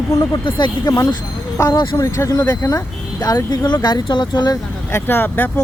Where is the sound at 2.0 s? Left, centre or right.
Left.